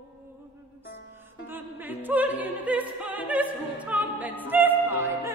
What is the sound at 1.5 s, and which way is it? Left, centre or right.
Opera, centre.